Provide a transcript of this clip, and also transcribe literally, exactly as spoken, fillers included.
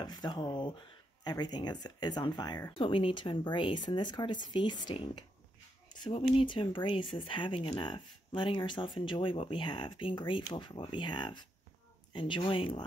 The whole everything is, is on fire. What we need to embrace, and this card is feasting. So what we need to embrace is having enough, letting ourselves enjoy what we have, being grateful for what we have, enjoying life.